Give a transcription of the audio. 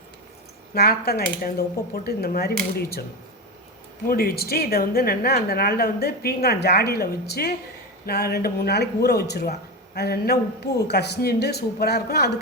நார்த்தங்காய் தகுந்த உப்பை போட்டு இந்த மாதிரி மூடி வச்சிடணும். மூடி வச்சுட்டு இதை வந்து நல்லா அந்த நாளில் வந்து பீங்கான் ஜாடியில் வச்சு நான் 2-3 நாளைக்கு ஊற வச்சுருவேன். அது நல்லா உப்பு கசிஞ்சுட்டு சூப்பராக இருக்கும். அதுக்கு.